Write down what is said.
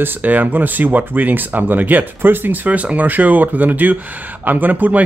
And I'm gonna see what readings I'm gonna get. First things first, I'm gonna show you what we're gonna do. I'm gonna put my